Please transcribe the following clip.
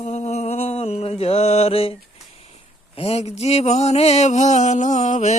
যারে এক জীবনে ভালোবেসে।